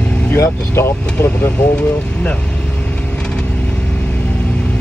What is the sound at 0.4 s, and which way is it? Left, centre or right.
Speech, left.